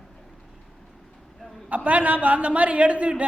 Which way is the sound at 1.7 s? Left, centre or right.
Right.